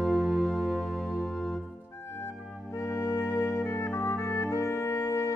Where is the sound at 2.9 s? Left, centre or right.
Left.